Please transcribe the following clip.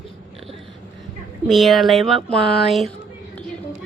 มีอะไรมากมาย